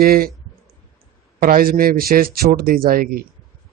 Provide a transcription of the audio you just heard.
Price में विशेष छूट दी जाएगी।